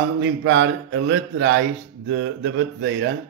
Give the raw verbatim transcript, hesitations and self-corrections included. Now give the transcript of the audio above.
Limpar as laterais de, da batedeira.